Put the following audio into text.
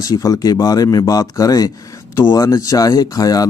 राशिफल के बारे में बात करें तो अनचाहे ख्यालों।